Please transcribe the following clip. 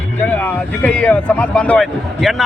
जे काही समाज बांधव आहेत यांना.